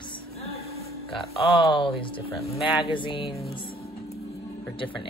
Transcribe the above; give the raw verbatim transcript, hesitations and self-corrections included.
Got all these different magazines for different